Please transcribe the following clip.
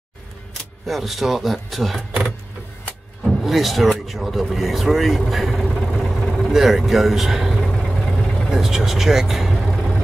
Now to start that Lister HRW3. There it goes. Let's just check.